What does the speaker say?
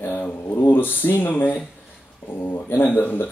ஒரு ஒரு சீனுமே, ஏன்னா இந்த